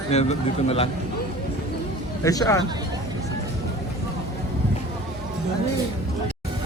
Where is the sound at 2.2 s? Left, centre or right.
Centre.